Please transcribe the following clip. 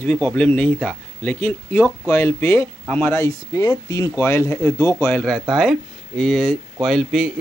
भी प्रॉब्लम नहीं था। लेकिन योक कॉयल पे हमारा इस पे 3 कॉयल है, 2 कॉयल रहता है। ये कॉयल पे।